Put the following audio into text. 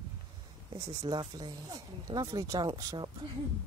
This is lovely. Lovely junk shop.